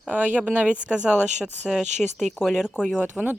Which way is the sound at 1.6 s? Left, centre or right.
Centre.